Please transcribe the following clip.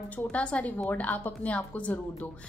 छोटा सा रिवॉर्ड आप अपने आप को जरूर दो।